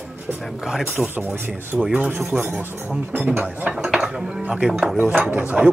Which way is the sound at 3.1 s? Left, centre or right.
Right.